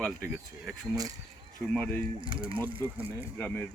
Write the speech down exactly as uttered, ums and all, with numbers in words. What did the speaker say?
পাল্টে গেছে। একসময় সুরমার এই মধ্যখানে গ্রামের।